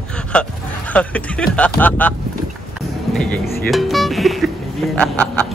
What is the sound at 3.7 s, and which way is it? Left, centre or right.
Speech, centre.